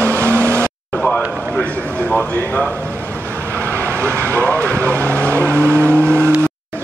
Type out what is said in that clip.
360 Modena, which Ferrari built.